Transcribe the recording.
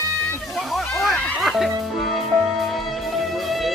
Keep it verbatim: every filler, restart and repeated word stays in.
โอ๊ยโอ๊ยโอ๊ยโอ๊ย